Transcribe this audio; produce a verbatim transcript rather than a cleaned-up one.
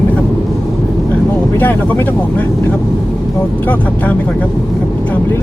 นะครับ อ่าเราออกไม่ได้เราก็ไม่ต้องออกนะนะครับ เราก็ขับตามไปก่อนครับขับตามไปเรื่อยๆ